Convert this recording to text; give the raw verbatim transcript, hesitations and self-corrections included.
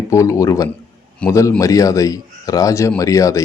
போல் ஒருவன். முதல் மரியாதை ராஜ மரியாதை.